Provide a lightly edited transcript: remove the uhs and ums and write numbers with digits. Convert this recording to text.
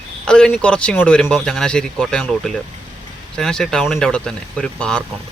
അത് കഴിഞ്ഞ് കുറച്ചിങ്ങോട്ട് വരുമ്പം ചങ്ങനാശ്ശേരി കോട്ടയം റൂട്ടിൽ ചങ്ങനാശ്ശേരി ടൗണിന്റെ അവിടെ തന്നെ ഒരു പാർക്കുണ്ട്.